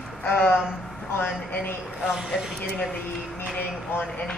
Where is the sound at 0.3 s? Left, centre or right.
Left.